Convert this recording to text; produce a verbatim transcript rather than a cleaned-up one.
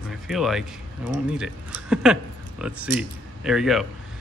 I feel like I won't need it. Let's see. There we go.